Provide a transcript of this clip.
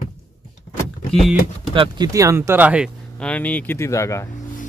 की त्यात किती अंतर आहे आणि किती जागा आहे.